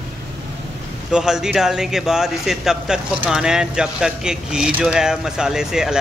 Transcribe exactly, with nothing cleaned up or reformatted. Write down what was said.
तो हल्दी डालने के बाद इसे तब तक पकाना है जब तक कि घी जो है मसाले से।